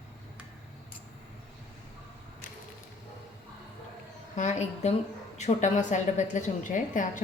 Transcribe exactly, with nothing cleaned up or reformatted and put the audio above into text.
हा एकदम छोटा मसाला डब्यातला चमचा आहे, त्या.